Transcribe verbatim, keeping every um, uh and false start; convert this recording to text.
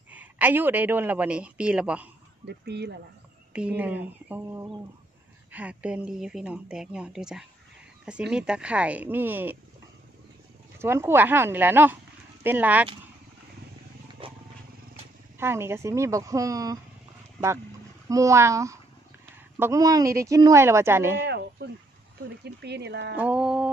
อายุได้โดนแล้วบ่นี่ปีละบ่ ได้ปีละล่ะ ปีหนึ่งโอ้หากเดินดีอยู่พี่น้องแตกยอดอยู่จ้ะก็สิมีตะไคร่มีสวนครัวเฮานี่แหละเนาะเป็นหลัก ทางนี้ก็สิมีบักฮุงบักม่วง บักม่วงนี่ได้กินหน่วยแล้วบ่จ้ะนี่ แล้วเพิ่งเพิ่งได้กินปีนี่ล่ะ โอ้